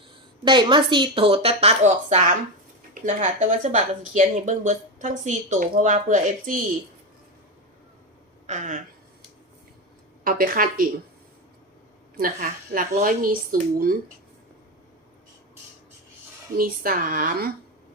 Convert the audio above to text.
ได้มาสี่โตแต่ตัดออกสามนะคะ แต่ว่าฉบับก็สิเขียนให้เบิ่งเบิดทั้งสี่โตเพราะว่าเพื่อ FC เอาไปคาดเองนะคะ หลักร้อยมี0มี3